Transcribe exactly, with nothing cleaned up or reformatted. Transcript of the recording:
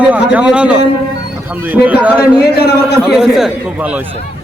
কেমন হলো? সেই টাকাটা নিয়ে যান আমার কাছে এসে। খুব ভালো হয়েছে।